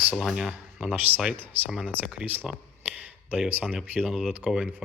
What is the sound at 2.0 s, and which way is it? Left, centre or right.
Speech, centre.